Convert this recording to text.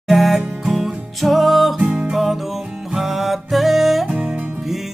একগুচ্ছ কদম হাতে।